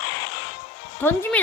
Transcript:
던지면.